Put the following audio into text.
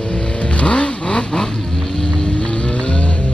(no speech)